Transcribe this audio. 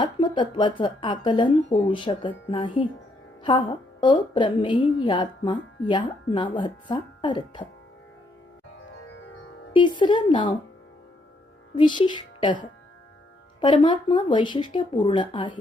आत्मतत्वाचं आकलन होऊ शकत नाही. हा अप्रमेयात्मा या नावाचा अर्थ. तिसरं नाव विशिष्ट. परमात्मा वैशिष्ट्यपूर्ण आहे.